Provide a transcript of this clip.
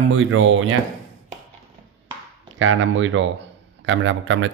K50 Pro nha. K50 Pro, camera 108.